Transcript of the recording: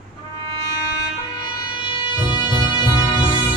(no speech)